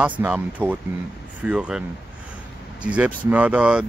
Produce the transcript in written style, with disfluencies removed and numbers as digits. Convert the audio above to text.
Maßnahmentoten führen. Die Selbstmörder